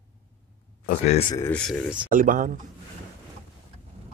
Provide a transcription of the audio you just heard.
Okay, it's it. It's behind us.